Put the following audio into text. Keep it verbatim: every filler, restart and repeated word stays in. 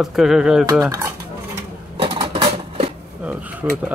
Какая-то. Что это?